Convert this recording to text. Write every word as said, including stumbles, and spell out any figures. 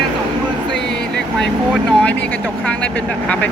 สองหมื่นสี่เลขไมล์โคตรน้อยพี่กระจกข้างได้เป็นแบบพับไฟ